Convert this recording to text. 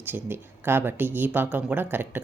ఇచ్చింది. కాబట్టి ఈ పాకం కూడా కరెక్ట్.